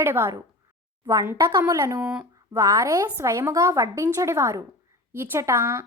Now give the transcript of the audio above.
వారు. వంటకములను వారే స్వయముగా వడ్డించెడివారు. ఇచట.